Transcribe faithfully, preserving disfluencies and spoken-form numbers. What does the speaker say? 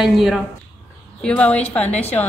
Anyira. Fever Wage Foundation.